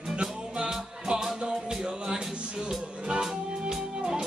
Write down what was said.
No, my heart don't feel like it should.